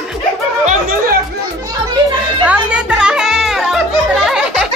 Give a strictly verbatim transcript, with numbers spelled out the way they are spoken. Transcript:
Amdi terakhir, Amdi terakhir.